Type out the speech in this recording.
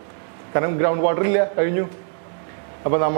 കാരണം ground water ഇല്ല, കഴിഞ്ഞു. അപ്പോൾ നമ്മൾ